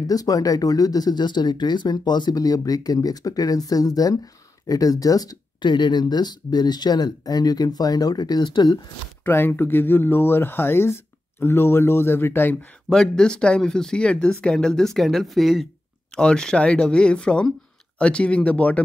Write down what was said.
At this point I told you this is just a retracement, possibly a break can be expected, and since then it is just traded in this bearish channel, and you can find out it is still trying to give you lower highs, lower lows every time. But this time if you see at this candle, this candle failed or shied away from achieving the bottom.